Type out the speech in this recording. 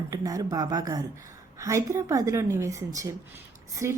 అంటున్నారు బాబాగారు. హైదరాబాదులో నివసించే శ్రీ.